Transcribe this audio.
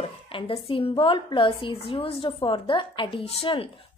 And the symbol plus is used for the addition.